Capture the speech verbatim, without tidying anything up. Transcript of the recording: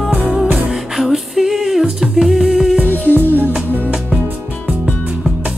How it feels to be you.